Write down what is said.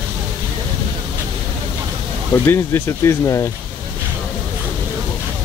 Один з 10 знає.